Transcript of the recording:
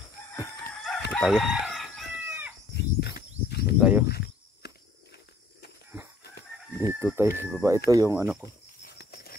Ito tayo. Ito tayo. Dito tayo sa baba. Ito yung ano ko.